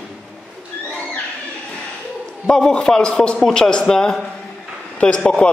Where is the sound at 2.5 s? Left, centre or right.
Centre.